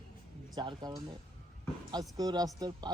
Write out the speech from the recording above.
যার কারণে আজকেও রাস্তার।